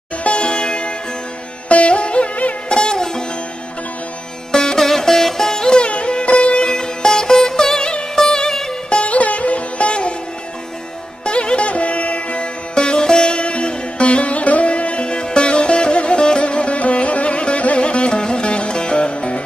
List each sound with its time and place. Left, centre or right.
0.2 s sitar: left
1.7 s music: left
2.7 s sitar: left
4.5 s music: left
4.7 s music: centre
5.8 s music: left
6.7 s music: left
7.1 s sitar: centre
8.3 s music: left
8.9 s sitar: left
11.2 s music: left
12.7 s sitar: left
17.7 s music: left